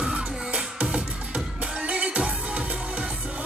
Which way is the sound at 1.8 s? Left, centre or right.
Right.